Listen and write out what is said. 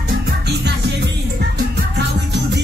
I ka jémi, ka ri tou di.